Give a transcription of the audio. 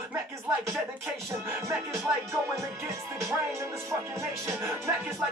Mac is like dedication. Mac is like going against the grain in this fucking nation. Mac is like.